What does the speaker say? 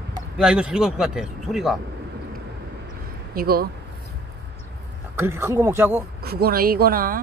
야, 이거 잘 익었을 것 같아. 소리가. 이거. 그렇게 큰 거 먹자고? 그거나 이거나.